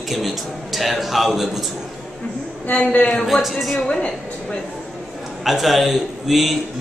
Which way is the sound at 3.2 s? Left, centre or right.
Centre.